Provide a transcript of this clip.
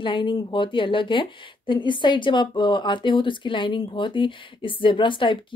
Lining बहुत ही अलग है। Then इस साइड जब आप आते हो तो इसकी लाइनिंग बहुत ही इस जेब्रा टाइप की।